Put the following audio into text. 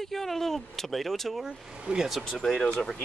Take you on a little tomato tour. We got some tomatoes over here.